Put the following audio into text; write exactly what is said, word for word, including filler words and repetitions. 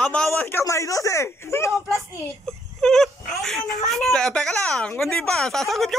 Bawal ka minus eh. Hindi naman plus eight. Te- Teka lang, hindi pa. Sasagot ka.